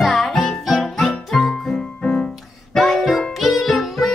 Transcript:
Старый верный друг. Полюбили мы.